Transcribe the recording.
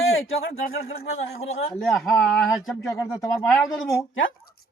એ ચોકડ ગળગળ ગળગળ ગળગળ. અલ્યા હા, ચમ ચો કરતો તમારા પાસે આવતો તો હું. કેમ?